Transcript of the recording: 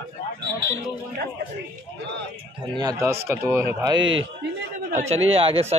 धनिया 10 का 2 है भाई। और चलिए आगे।